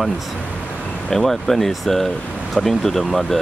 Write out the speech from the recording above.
Months. And what happened is, according to the mother,